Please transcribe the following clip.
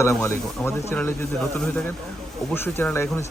আসসালামু আলাইকুম। আমাদের চ্যানেলে যদি নতুন হয়ে থাকেন অবশ্যই চ্যানেলটা এখনই।